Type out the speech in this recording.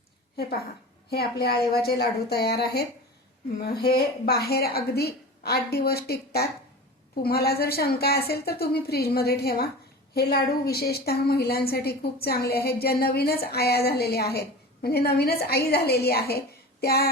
हे पहा, हे आपले आळेवाचे लाडू तयार आहेत. हे बाहेर अगदी 8 दिवस टिकतात. तुम्हाला जर शंका असेल तर तुम्ही फ्रीजमध्ये ठेवा. हे लाडू विशेषतः महिलांसाठी खूप चांगले आहेत, ज्या नवीनच आया झालेल्या आहेत, म्हणजे नवीनच आई झालेली आहे त्या.